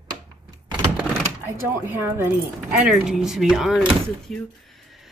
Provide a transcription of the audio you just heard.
I don't have any energy, to be honest with you.